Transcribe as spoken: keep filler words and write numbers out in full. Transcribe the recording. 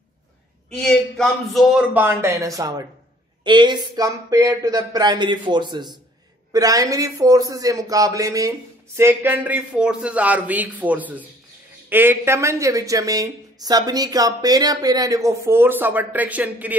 اهي ڪمزور بانڊ آهن اسان وٽ as compare to the primary forces. Primary forces جي مقابلي ۾ secondary forces are weak forces. ايٽمن جي وچ ۾ سڀني کان پهريان پهريان جيڪو force of attraction create.